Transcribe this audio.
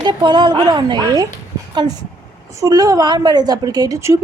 అంటే పొలాలు కూడా ఉన్నాయి, కానీ ఫుల్ వాన పడేటప్పటికైతే చూపి.